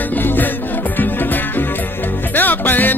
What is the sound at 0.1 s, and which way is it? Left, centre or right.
Music, left.